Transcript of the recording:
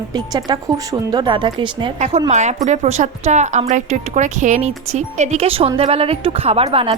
পিকচারটা খুব সুন্দর রাধাকৃষ্ণের। এখন মায়াপুরের প্রসাদটা আমরা একটু একটু করে খেয়ে নিচ্ছি। এদিকে সন্ধেবেলার একটু খাবার বানাচ্ছি।